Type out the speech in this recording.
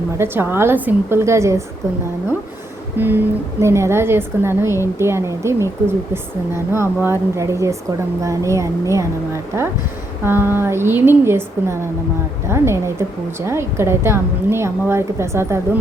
అనమాట. చాలా సింపుల్గా చేసుకున్నాను. నేను ఎలా చేసుకున్నాను ఏంటి అనేది మీకు చూపిస్తున్నాను. అమ్మవారిని రెడీ చేసుకోవడం కానీ అన్నీ అనమాట. ఈవినింగ్ చేసుకున్నాను అన్నమాట నేనైతే పూజ. ఇక్కడైతే అన్ని అమ్మవారికి ప్రసాదాలు.